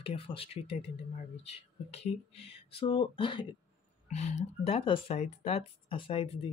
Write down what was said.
Get frustrated in the marriage. Okay, so that aside the